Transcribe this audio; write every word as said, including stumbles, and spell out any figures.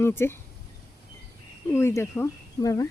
নিচে ওই দেখো বাবা।